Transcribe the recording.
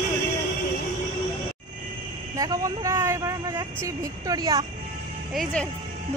দেখো বন্ধুরা, এবার আমরা যাচ্ছি ভিক্টোরিয়া। এই যে।